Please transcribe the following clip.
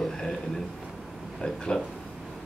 Hair and then I clap.